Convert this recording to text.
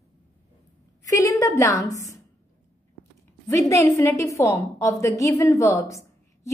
Fill in the blanks with the infinitive form of the given verbs.